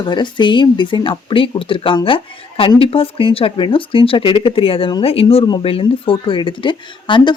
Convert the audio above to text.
வர same design அப்படியே கொடுத்துருக்காங்க. கண்டிப்பாக ஸ்க்ரீன்ஷாட் வேணும். ஸ்க்ரீன்ஷாட் எடுக்க தெரியாதவங்க இன்னொரு மொபைல்லேருந்து ஃபோட்டோ எடுத்துகிட்டு அந்த